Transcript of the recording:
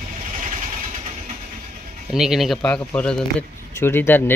இன்றைக்கி நீங்கள் பார்க்க போகிறது வந்து சுடிதார்.